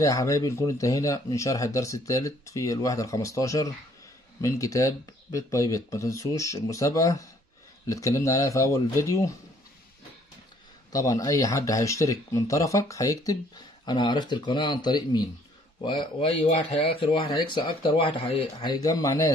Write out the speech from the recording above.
يا حبايبي نكون انتهينا من شرح الدرس الثالث في الوحدة ال15 من كتاب Bit by Bit. ما تنسوش المسابقة اللي اتكلمنا عليها في أول الفيديو. طبعا أي حد هيشترك من طرفك هيكتب أنا عرفت القناة عن طريق مين، وأي واحد آخر واحد هيكسب، أكتر واحد هيجمع ناس.